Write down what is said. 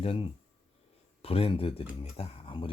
이런 브랜드들입니다. 아무리.